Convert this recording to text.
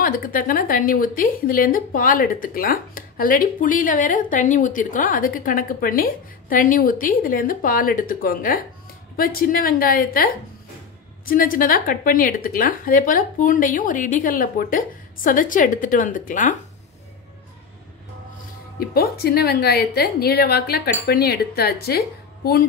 அதுக்கு தக்கன தண்ணி ஊற்றி இதுலேருந்து பால் எடுத்துக்கலாம். ஆல்ரெடி புளியில் வேற தண்ணி ஊற்றிருக்கோம், அதுக்கு கணக்கு பண்ணி தண்ணி ஊற்றி இதுலேருந்து பால் எடுத்துக்கோங்க. இப்போ சின்ன வெங்காயத்தை சின்ன சின்னதாக கட் பண்ணி எடுத்துக்கலாம். அதே போல் பூண்டையும் ஒரு இடிகல்ல போட்டு சதைச்சி எடுத்துகிட்டு வந்துக்கலாம். இப்போ சின்ன வெங்காயத்தை நீள வாக்கில் கட் பண்ணி எடுத்தாச்சு. பூண்டு.